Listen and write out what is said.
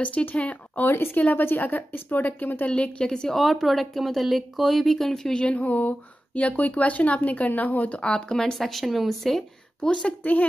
हैं। और इसके अलावा जी अगर इस प्रोडक्ट के मुतल्लिक या किसी और प्रोडक्ट के मुतल्लिक कोई भी कन्फ्यूजन हो या कोई क्वेश्चन आपने करना हो तो आप कमेंट सेक्शन में मुझसे पूछ सकते हैं।